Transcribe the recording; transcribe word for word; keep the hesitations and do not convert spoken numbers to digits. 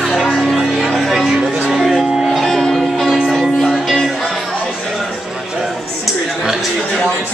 Right.